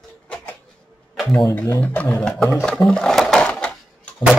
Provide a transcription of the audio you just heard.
Muy bien, era esto.